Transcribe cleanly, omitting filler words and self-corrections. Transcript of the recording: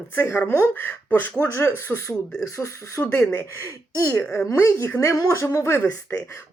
Цей гормон пошкоджує судини, і ми їх не можемо вивести.